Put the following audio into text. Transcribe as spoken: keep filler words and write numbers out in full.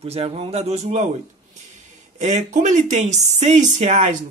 Por zero vírgula um dá dois vírgula oito. É, como ele tem seis reais no